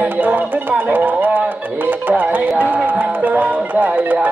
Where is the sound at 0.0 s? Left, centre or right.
Right.